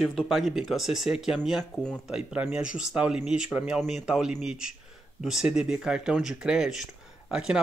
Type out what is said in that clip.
Do PagBank. Eu acessei aqui a minha conta e para me ajustar o limite, para me aumentar o limite do CDB cartão de crédito, aqui na